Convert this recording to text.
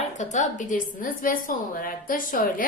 Katabilirsiniz. Ve son olarak da şöyle.